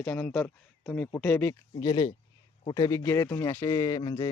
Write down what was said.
त्याच्यानंतर तुम्ही कुठे बी गेले तुम्ही असे म्हणजे.